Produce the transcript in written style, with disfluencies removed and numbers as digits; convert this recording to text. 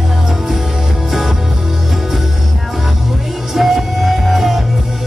Now I'm waiting.